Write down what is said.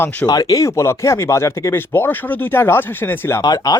মাংস। আর এই উপলক্ষে আমি বাজার থেকে বেশ বড় সড়ো দুইটা রাজহাঁস এনেছিলাম। আর।